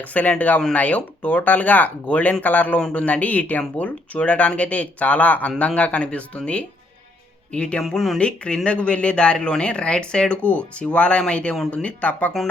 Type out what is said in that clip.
ఎక్సలెంట్గా ఉన్నాయో. టోటల్గా గోల్డెన్ కలర్లో ఉంటుందండి ఈ టెంపుల్. చూడటానికైతే చాలా అందంగా కనిపిస్తుంది. ఈ టెంపుల్ నుండి క్రిందకు వెళ్ళే దారిలోనే రైట్ సైడ్కు శివాలయం అయితే ఉంటుంది. తప్పకుండా.